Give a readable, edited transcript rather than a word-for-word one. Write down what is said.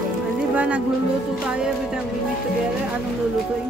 Di ba nagluluto tayo every time we meet together? Anong lulutuin?